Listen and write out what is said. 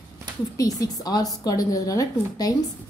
56 R ஸ்கொயர்டுங்கிறதுனால 2 times.